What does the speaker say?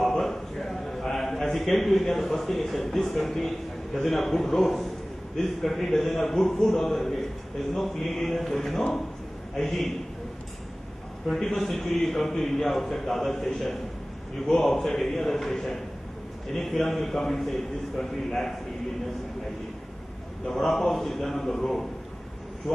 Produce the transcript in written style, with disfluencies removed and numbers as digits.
Babar. And as he came to India, the first thing he said, this country doesn't have good roads. This country doesn't have good food on the way. There is no cleanliness, there is no hygiene. 21st century, you come to India outside the other station, you go outside any other station, any Firang will come and say, this country lacks cleanliness and hygiene. The vada pav which is done on the road,